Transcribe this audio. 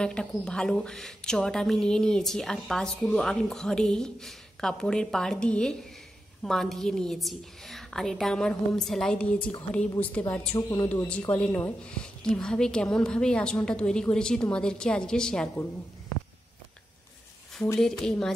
একটা খুব ভালো চট আমি নিয়ে নিয়েছি, আর পাশগুলো আমি ঘরেই কাপড়ের পাড় দিয়ে বাঁধিয়ে নিয়েছি। আর এটা আমার হোম সেলাই দিয়েছি ঘরেই, বুঝতে পারছো, কোনো দর্জি কলে নয়। কীভাবে কেমনভাবে এই আসনটা তৈরি করেছি তোমাদেরকে আজকে শেয়ার করব। ফুলের এই মাঝ।